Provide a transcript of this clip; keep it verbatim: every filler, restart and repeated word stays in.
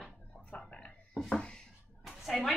Pop that there. So my